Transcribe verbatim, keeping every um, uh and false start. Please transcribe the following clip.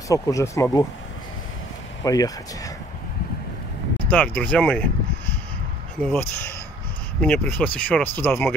Сок уже смогу поехать. Так, друзья мои, ну вот, мне пришлось еще раз туда в магазин.